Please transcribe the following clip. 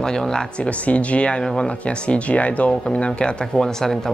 Nagyon látszik, hogy CGI, mert vannak ilyen CGI dolgok, ami nem kellettek volna szerintem.